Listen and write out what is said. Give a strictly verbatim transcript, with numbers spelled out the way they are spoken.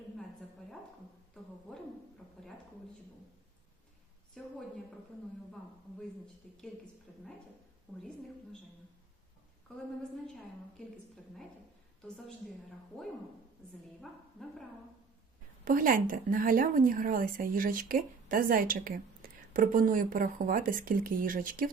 Предмет за порядком, то говоримо про порядкову лічбу. Сьогодні я пропоную вам визначити кількість предметів у різних множинах. Коли ми визначаємо кількість предметів, то завжди рахуємо зліва направо. Погляньте, на галявині гралися їжачки та зайчики. Пропоную порахувати, скільки їжачків.